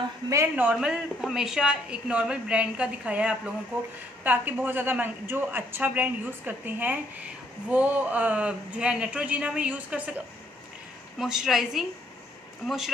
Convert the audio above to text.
मैं नॉर्मल हमेशा एक नॉर्मल ब्रांड का दिखाया है आप लोगों को, ताकि बहुत ज़्यादा जो अच्छा ब्रांड यूज़ करते हैं वो जो है न्यूट्रोजीना में यूज़ कर सकते। मॉइस्चराइजिंग।